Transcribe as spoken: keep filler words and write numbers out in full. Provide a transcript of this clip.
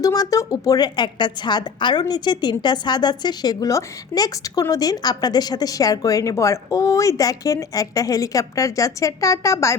শুধুমাত্র উপরে একটা ছাদ, আরও নিচে তিনটা ছাদ আছে, সেগুলো নেক্সট কোনো দিন আপনাদের সাথে শেয়ার করে নেব। আর ওই দেখেন একটা হেলিকপ্টার যাচ্ছে। Tata, bye.